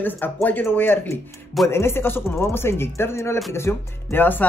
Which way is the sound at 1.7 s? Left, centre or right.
Left.